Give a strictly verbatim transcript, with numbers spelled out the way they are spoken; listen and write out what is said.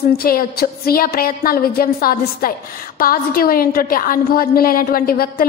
చేయొచ్చు. స్వీయ ప్రయత్నాలు విజయం సాధిస్తాయి. పాజిటివ్ అయినటువంటి అనుభవజ్ఞులైనటువంటి వ్యక్తుల.